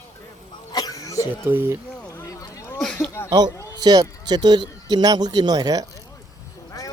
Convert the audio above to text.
เสี่ยตุ้ย เอ้า เสี่ยตุ้ยกินน้ำคือกินหน่อยแท้